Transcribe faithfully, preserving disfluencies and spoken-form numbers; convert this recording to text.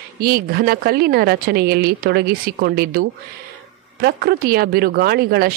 ಈ ಘನಕಲ್ಲಿನ ರಚನೆಯಲ್ಲಿ ತೊಡಗಿಸಿಕೊಂಡಿದ್ದು, ಪ್ರಕೃತಿಯ ಬಿರುಗಾಳಿಗಳ.